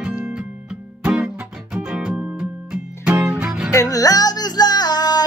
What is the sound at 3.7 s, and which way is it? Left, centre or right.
Music, left.